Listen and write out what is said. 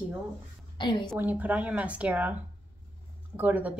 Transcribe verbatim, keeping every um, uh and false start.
Cute. Anyways, when you put on your mascara, go to the